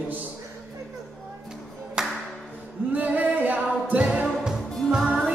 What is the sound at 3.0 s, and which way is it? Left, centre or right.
Music, right.